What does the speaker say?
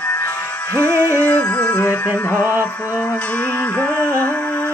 Here with an offering.